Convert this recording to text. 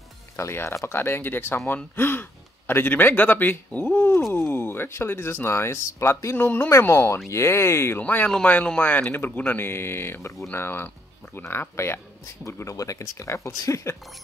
Kita lihat apakah ada yang jadi Examon. Ada jadi Mega tapi. Actually this is nice. Platinum Numemon. Yeay, lumayan, lumayan, lumayan. Ini berguna nih. Berguna apa ya? Berguna buat naikin skill level sih.